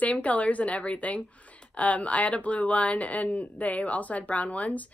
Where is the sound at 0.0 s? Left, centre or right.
Left.